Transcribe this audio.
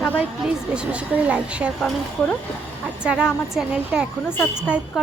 সবাই প্লিজ বেশি বেশি করে like, share, comment করো। আর যারা আমার চ্যানেলটা এখনও সাবস্ক্রাইব